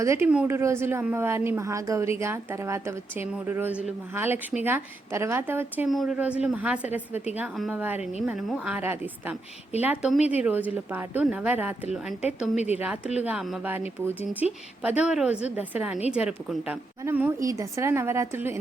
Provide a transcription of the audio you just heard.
మొదటి 3 రోజులు అమ్మవారిని మహాగౌరిగా, తర్వాత వచ్చే 3 రోజులు మహాలక్ష్మిగా, తర్వాత వచ్చే 3 రోజులు మహాసరస్వతిగా అమ్మవారిని మనము ఆరాధిస్తాం. ఇలా 9 రోజుల పాటు నవరాత్రులు అంటే 9 రాత్రులుగా అమ్మవారిని పూజించి 10వ రోజు దసరాని జరుపుకుంటాం. మనము ఈ దసరా నవరాత్రులు.